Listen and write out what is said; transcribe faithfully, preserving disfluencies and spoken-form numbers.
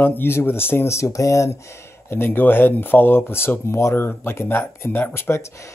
Use it with a stainless steel pan, and then go ahead and follow up with soap and water, like in that in that respect.